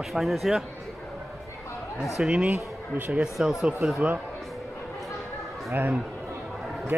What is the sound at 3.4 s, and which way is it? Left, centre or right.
Speech, centre.